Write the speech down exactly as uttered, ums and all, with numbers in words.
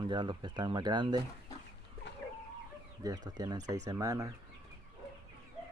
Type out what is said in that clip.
Ya los que están más grandes. Ya estos tienen seis semanas.